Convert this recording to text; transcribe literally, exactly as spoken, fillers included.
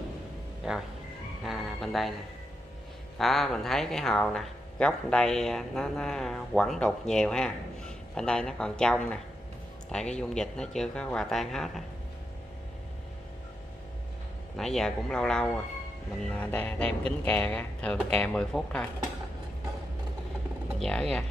Rồi à, bên đây nè, đó mình thấy cái hồ nè, góc đây nó nó quẩn đục nhiều ha, bên đây nó còn trong nè, tại cái dung dịch nó chưa có hòa tan hết á. Nãy giờ cũng lâu lâu rồi mình đem kính kè ra, thường kè mười phút thôi, mình dỡ ra.